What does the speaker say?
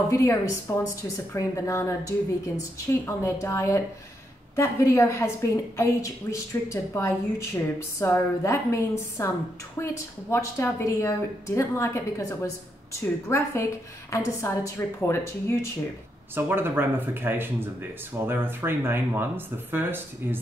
Our video response to Supreme Banana, Do Vegans Cheat on Their Diet? That video has been age restricted by YouTube, so that means some twit watched our video, didn't like it because it was too graphic, and decided to report it to YouTube. So what are the ramifications of this? Well, there are three main ones. The first is